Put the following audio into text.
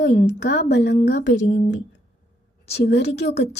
ఇంకా బలంగా పెరిగింది. చివరికి ఒక.